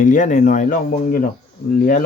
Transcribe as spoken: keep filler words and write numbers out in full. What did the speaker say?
เหลือหน่อยๆลองเบิ่งอยู่ดอกเหลือ